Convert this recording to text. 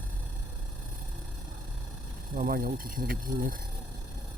Łamania uczy się wydrzynek.